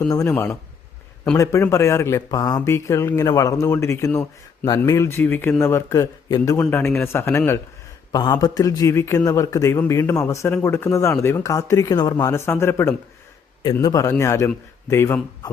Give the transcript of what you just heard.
ക്കുന്നവനുമാണ്. നമ്മളെപ്പോഴും പറയാറില്ലേ, പാപികൾ ഇങ്ങനെ വളർന്നുകൊണ്ടിരിക്കുന്നു, നന്മയിൽ ജീവിക്കുന്നവർക്ക് എന്തുകൊണ്ടാണ് ഇങ്ങനെ സഹനങ്ങൾ? പാപത്തിൽ ജീവിക്കുന്നവർക്ക് ദൈവം വീണ്ടും അവസരം കൊടുക്കുന്നതാണ്. ദൈവം കാത്തിരിക്കുന്നവർ മാനസാന്തരപ്പെടും എന്ന് പറഞ്ഞാലും ദൈവം.